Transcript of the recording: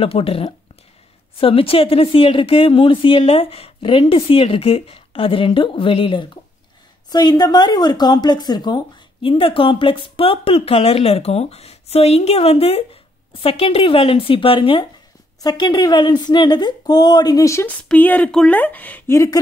போட்டுடுறேன். ஸோ மிச்சம் எத்தனை சிஎல் இருக்குது? 3 சிஎல்ல 2 சிஎல் இருக்குது, அது ரெண்டும் வெளியில் இருக்கும். ஸோ இந்த மாதிரி ஒரு காம்ப்ளெக்ஸ் இருக்கும். இந்த காம்ப்ளெக்ஸ் பர்பிள் கலரில் இருக்கும். ஸோ இங்கே வந்து செகண்டரி வேலன்சி பாருங்கள். செகண்டரி வேலன்ஸ்னா என்னது? கோஆர்டினேஷன் ஸ்பியருக்குள்ளே இருக்கிற.